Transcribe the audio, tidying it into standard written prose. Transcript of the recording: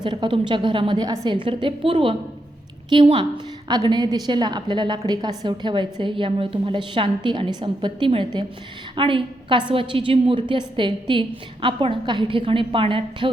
जर का तुमच्या घरामध्ये असेल तर ते पूर्व किंवा आग्नेय दिशेला आपल्याला लाकडी कासव ठेवायचे, यामुळे तुम्हाला शांती आणि संपत्ती मिळते. आणि कासवाची जी मूर्ती असते ती आपण काही ठिकाणी पाण्यात ठेवतो.